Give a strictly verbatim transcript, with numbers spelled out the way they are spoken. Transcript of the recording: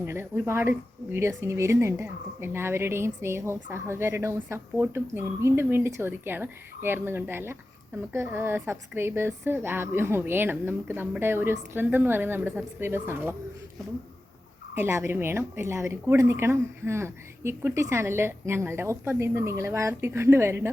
ഞങ്ങൾ ഒരുപാട് വീഡിയോസ് ഇനി വരുന്നുണ്ട്. അപ്പം എല്ലാവരുടെയും സ്നേഹവും സഹകരണവും സപ്പോർട്ടും നിങ്ങൾ വീണ്ടും വീണ്ടും ചോദിക്കുകയാണ്. വേറൊന്നും കൊണ്ടല്ല, നമുക്ക് സബ്സ്ക്രൈബേഴ്സ് വേണം. നമുക്ക് നമ്മുടെ ഒരു സ്ട്രെങ്ത് എന്ന് പറയുന്നത് നമ്മുടെ സബ്സ്ക്രൈബേഴ്സാണല്ലോ. അപ്പം എല്ലാവരും വേണം, എല്ലാവരും കൂടെ നിൽക്കണം. ഈ കുട്ടി ചാനൽ ഞങ്ങളുടെ ഒപ്പം നിന്ന് നിങ്ങളെ വളർത്തിക്കൊണ്ട് വരണം.